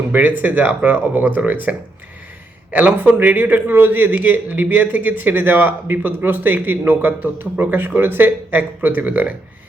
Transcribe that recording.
বেড়েছে, যা আপনারা অবগত রয়েছেন। Alarm phone radio technology এদিকে লিবিয়া থেকে ছেড়ে যাওয়া বিপদগ্রস্ত একটি নৌকার তথ্য প্রকাশ করেছে এক প্রতিবেদনে।